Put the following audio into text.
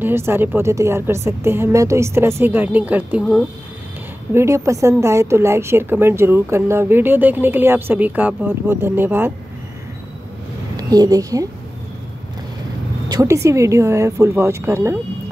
ढेर सारे पौधे तैयार कर सकते हैं। मैं तो इस तरह से गार्डनिंग करती हूँ। वीडियो पसंद आए तो like share comment ज़रूर करना। वीडियो देखने के लिए आप सभी का बहुत बहुत धन्यवाद। ये देखें, छोटी सी वीडियो है, फुल वॉच करना।